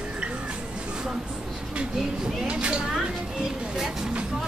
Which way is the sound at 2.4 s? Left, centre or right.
Right.